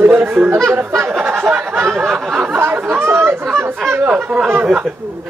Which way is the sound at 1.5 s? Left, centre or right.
Right.